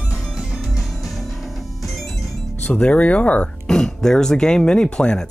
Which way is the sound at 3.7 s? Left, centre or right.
Centre.